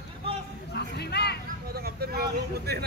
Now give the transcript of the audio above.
Ada kapten putih.